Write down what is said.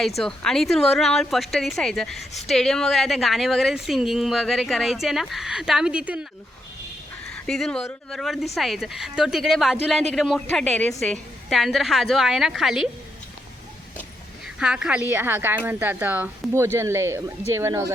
जायचो आणि इथून वरून आम्हाला स्पष्ट दिसायचं स्टेडियम वगैरे, ते गाणे वगैरे सिंगिंग वगैरे करायचे ना, तर आम्ही तिथून तिथून वरून बरोबर दिसायचं. तो तिकडे बाजूला आणि तिकडे मोठा टेरेस आहे. त्यानंतर हा जो आहे ना खाली, हा खाली हा काय म्हणतात, भोजनालय, जेवण वगैरे.